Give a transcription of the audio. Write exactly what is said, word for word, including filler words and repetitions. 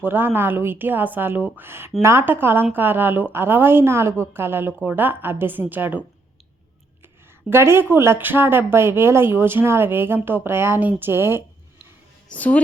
పురాణాలు, ఇతిహాసాలు, నాటక అలంకారాలు, అరవై నాలుగు కళలు కూడా అభ్యసించాడు. గడియకు లక్షా డెబ్బై వేల యోజనాల వేగంతో ప్రయాణించే సూర్య.